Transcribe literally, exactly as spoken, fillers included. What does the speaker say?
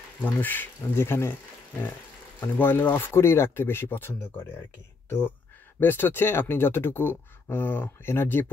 মানুষ যেখানে মানে বয়লার অফ করেই রাখতে বেশি পছন্দ করে আর কি। তো বেস্ট হচ্ছে আপনি যতটুকু এনার্জি।